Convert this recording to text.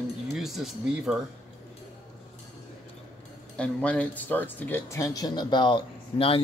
Use this lever, and when it starts to get tension about 90